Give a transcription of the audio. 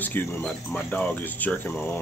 Excuse me, my dog is jerking my arm.